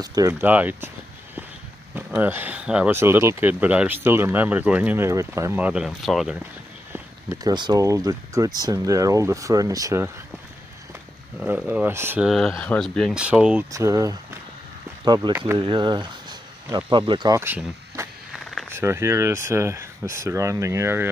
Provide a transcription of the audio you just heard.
There died. I was a little kid, but I still remember going in there with my mother and father, because all the goods in there, all the furniture was being sold publicly, a public auction. So here is the surrounding area.